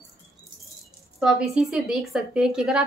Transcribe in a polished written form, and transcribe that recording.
तो आप इसी से देख सकते हैं कि अगर आप